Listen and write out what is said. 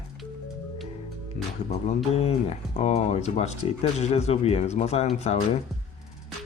No chyba w Londynie. Oj, zobaczcie, i też źle zrobiłem. Zmazałem cały.